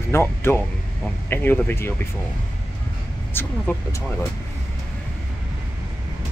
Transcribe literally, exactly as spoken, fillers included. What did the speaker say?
Not done on any other video before. Let's go and have a look at the toilet.